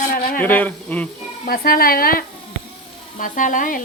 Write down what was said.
இரு இரு. மசாலா.